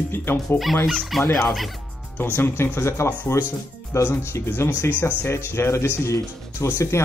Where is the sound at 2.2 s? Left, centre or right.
Left.